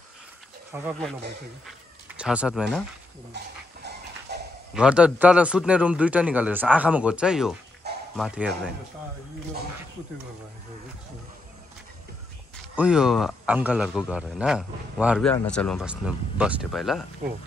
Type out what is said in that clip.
6-7 महिना भइसक्यो। 6-7 महिना घर त, तर सुत्ने रुम दुईटा निकालेर छ। आँखामा घोच्छ है यो, माथि हेर्दैन। ओ यो अङ्कलहरूको घर होइन, उहाँहरू पनि अरुणाचलमा बस्थ्यो पहिला।